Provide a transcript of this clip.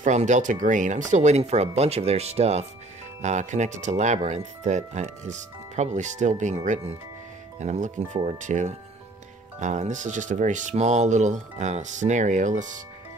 From Delta Green. I'm still waiting for a bunch of their stuff connected to Labyrinth that is probably still being written, and I'm looking forward to. And this is just a very small little scenario. Let's